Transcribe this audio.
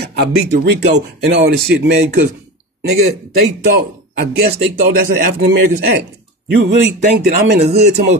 I beat the RICO and all this shit, man, because, nigga, they thought, I guess they thought that's an African American's act. You really think that I'm in the hood talking about